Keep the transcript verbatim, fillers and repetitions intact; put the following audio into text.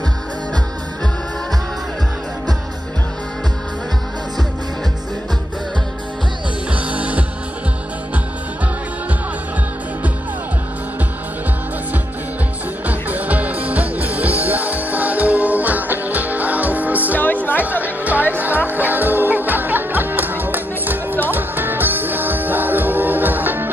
Ich glaube, ich weiß, ob ich es falsch mache. Ich bin nicht besoffen.